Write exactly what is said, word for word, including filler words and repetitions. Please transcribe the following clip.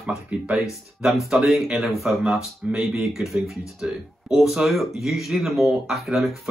Mathematically based, then studying A-level further maths may be a good thing for you to do. Also, usually the more academic